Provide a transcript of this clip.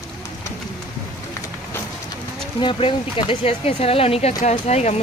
Una preguntita, decías que esa era la única casa, digamos,